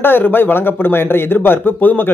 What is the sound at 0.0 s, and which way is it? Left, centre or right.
Speech, left.